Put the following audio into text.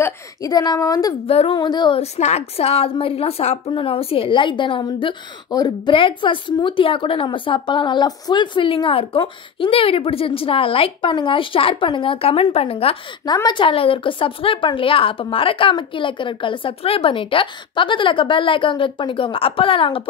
இதை நம்ம வந்து வெறும் வந்து ஒரு ஸ்நாக்ஸாக அது மாதிரிலாம் சாப்பிட்ணுன்னு அவசியம் இல்லை. இதை நான் வந்து ஒரு பிரேக்ஃபாஸ்ட் ஸ்மூத்தியாக கூட நம்ம சாப்பிட்லாம். நல்லா ஃபுல் ஃபில்லிங்காக இருக்கும். இந்த வீடியோ பிடிச்சிருந்துச்சுன்னா லைக் பண்ணுங்கள், ஷேர் பண்ணுங்கள், கமெண்ட் பண்ணுங்கள். நம்ம சேனல் இதற்கு சப்ஸ்கிரைப் பண்ணலையா? அப்போ மறக்காமல் கீழே இருக்கிற சப்ஸ்கிரைப் பண்ணிவிட்டு பக்கத்தில் இருக்க bell icon click பண்ணிக்கோங்க. அப்போ தான் நாங்கள்.